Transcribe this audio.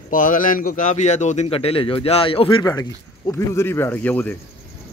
पागल है, इनको कहा भी है 2 दिन कटे ले जाओ, जा। वो फिर बैठ गई, वो फिर उधर ही बैठ गया, वो देख।